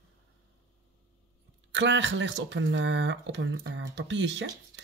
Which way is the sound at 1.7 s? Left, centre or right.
Right.